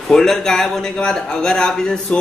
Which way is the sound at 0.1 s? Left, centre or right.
Centre.